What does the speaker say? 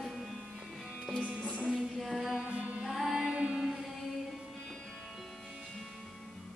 Du ska smycka värmen mig.